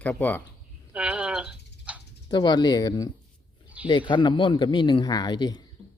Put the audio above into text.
ครับพ่อ อืม แต่ว่าเลขขันน้ำมนต์ก็มี15อยู่ดิ